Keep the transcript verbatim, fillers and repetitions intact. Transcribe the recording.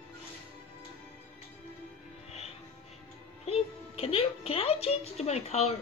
Please, can there, can I change to my color?